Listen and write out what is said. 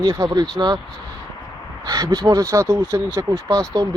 Niefabryczna. Być może trzeba to uszczelnić jakąś pastą.